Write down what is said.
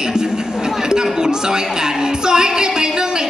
ทำบุญซอยกัน ซอยได้ใบหนึ่งได้